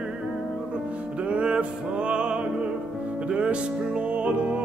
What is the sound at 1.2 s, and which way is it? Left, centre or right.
Music, right.